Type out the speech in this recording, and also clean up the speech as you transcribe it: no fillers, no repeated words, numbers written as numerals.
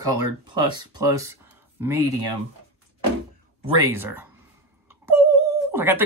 Colored Plus Plus Medium razor. Ooh, I got the